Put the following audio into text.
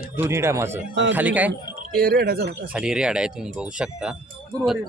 दोन्ही टायमाचं. खाली काय? ते रेडा झाला. खाली रेड आहे, तुम्ही बघू शकता. गुरुवारी.